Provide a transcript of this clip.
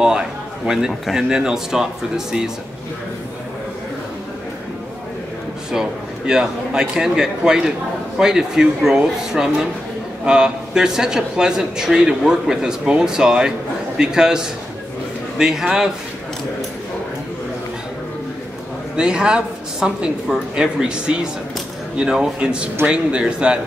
When and then they'll stop for the season. So yeah, I can get quite a few growths from them. They're such a pleasant tree to work with as bonsai because they have something for every season. You know, in spring there's that